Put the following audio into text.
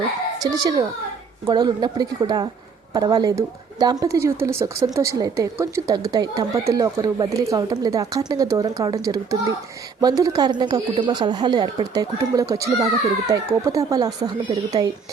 చిన్న చిన్న గొడవలు ఉన్నప్పటికీ కూడా పర్వాలేదు. దాంపత్య జీవితంలో సుఖ సంతోషాలు అయితే కొంచెం తగ్గుతాయి. దంపతుల్లో ఒకరు బదిలీ కావడం లేదా అకారణంగా దూరం కావడం జరుగుతుంది. బంధువుల కారణంగా కుటుంబ కలహాలు ఏర్పడతాయి. కుటుంబంలో ఖర్చులు బాగా పెరుగుతాయి. కోపతాపాల అసహనం పెరుగుతాయి.